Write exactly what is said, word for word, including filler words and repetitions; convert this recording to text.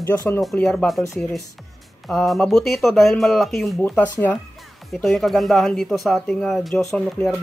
Joson Nuclear Battle Series. Uh, mabuti ito dahil malalaki yung butas niya. Ito yung kagandahan dito sa ating uh, Joson Nuclear.